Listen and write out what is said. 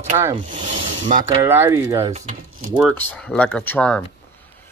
Time. I'm not gonna lie to you guys. Works like a charm.